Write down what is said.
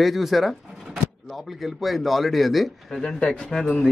చూసారా, లోపలికి వెళ్ళిపోయింది ఆల్రెడీ. అది ప్రజెంట్ ఎక్స్పైర్ ఉంది.